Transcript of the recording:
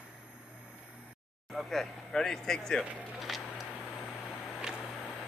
Okay, ready? Take two.